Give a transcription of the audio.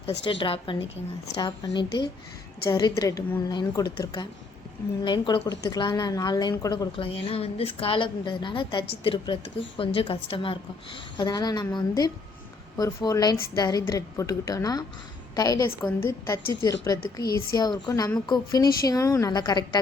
First draw பண்ணிக்கோங்க. Stop பண்ணிவிட்டு zari thread 3 line கொடுத்துருக்கேன். 3 லைன் கூட கொடுத்துக்கலாம், இல்லை 4 லைன் கூட கொடுக்கலாம். ஏன்னா வந்து ஸ்காலப்ன்றதுனால தச்சு திருப்புறத்துக்கு கொஞ்சம் கஷ்டமாக இருக்கும். அதனால் நம்ம வந்து ஒரு 4 லைன்ஸ் ஜரி த்ரெட் போட்டுக்கிட்டோன்னா டைலர்ஸ்க்கு வந்து தச்சு திருப்புறத்துக்கு ஈஸியாகவும் இருக்கும், நமக்கு ஃபினிஷிங்கும் நல்லா கரெக்டாக.